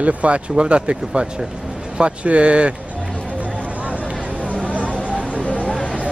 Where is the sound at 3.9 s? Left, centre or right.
Right.